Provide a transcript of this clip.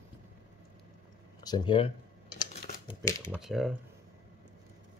Same here, a bit mark here.